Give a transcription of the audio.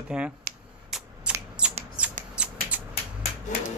हैं।